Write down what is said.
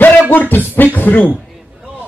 Very good to speak through.